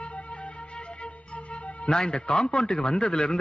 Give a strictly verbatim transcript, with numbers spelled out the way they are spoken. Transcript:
நான் இந்த காம்பவுண்டுக்கு வந்ததுல இருந்து.